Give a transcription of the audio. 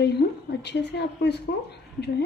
रही हूँ। अच्छे से आपको इसको जो है।